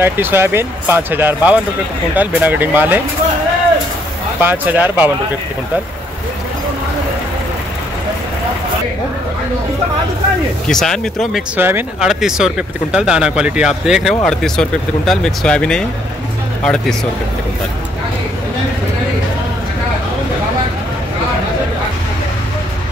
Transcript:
Variety soybean 5052 रुपये प्रति quintal, बिना ग्रेडिंग माल है, 5052 रुपये प्रति क्विंटल। किसान मित्रों, मिक्स सोयाबीन 3800 रुपये प्रति क्विंटल, दाना क्वालिटी आप देख रहे हो, 3800 रुपये प्रति quintal mix soybean है, 3800 रुपये प्रति क्विंटल।